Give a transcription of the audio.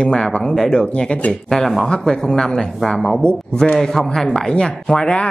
Nhưng mà vẫn để được nha các anh chị. Đây là mẫu HV05 này và mẫu bút V027 nha. Ngoài ra.